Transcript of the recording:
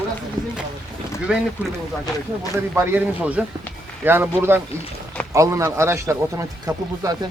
Burası bizim güvenlik kulübemiz arkadaşlar. Burada bir bariyerimiz olacak. Yani buradan alınan araçlar otomatik kapı bu zaten.